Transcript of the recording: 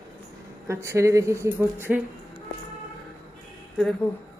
আর ছেলে দেখি কি করছে, দেখো।